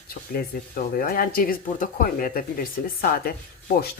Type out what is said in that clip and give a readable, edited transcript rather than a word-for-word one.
Çok lezzetli oluyor. Yani ceviz burada koymaya da bilirsiniz. Sade boş.